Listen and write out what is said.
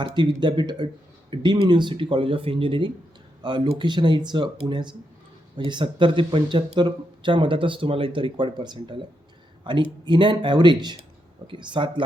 Bharati Vidyapeeth Deemed University College of Engineering, location आहे हिचं पुण्याचं. म्हणजे 70 ते 75च्या मधातच तुम्हाला इथं रिक्वायर्ड पर्सेंटाईल आहे आणि in an average, okay, 7 lakh.